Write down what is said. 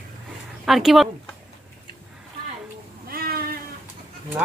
আর কি বল।